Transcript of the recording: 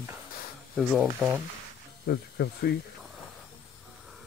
Is all done, as you can see.